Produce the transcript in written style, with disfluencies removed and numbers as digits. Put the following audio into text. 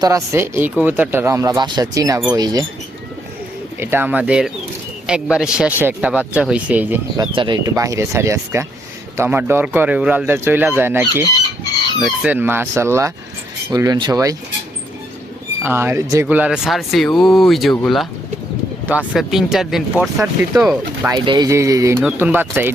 আছে, এই কবুতরটা আমরা বাসা চিনাবো। এই যে এটা আমাদের একবারে শেষে একটা বাচ্চা হয়েছে, এই যে বাচ্চাটা একটু বাহিরে ছাড়ি আজকে, তো আমার ডর করে উড়ালটা চইলা যায় নাকি। দেখছেন মাশাল্লাহ, বলবেন সবাই। আর যেগুলারে ছাড়ছি ওই যেগুলা, তো আজকে 3-4 দিন পর ছাড়ছি তো বাইরে। এই যে নতুন বাচ্চা।